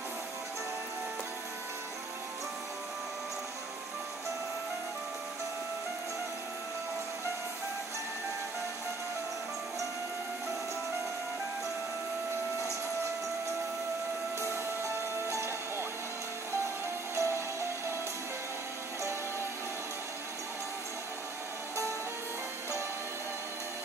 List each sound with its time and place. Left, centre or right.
14.4 s music: right
17.1 s music: right